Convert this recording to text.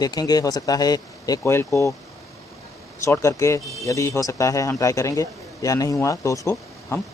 देखेंगे, हो सकता है एक कॉइल को शॉर्ट करके यदि हो सकता है हम ट्राई करेंगे, या नहीं हुआ तो उसको हम।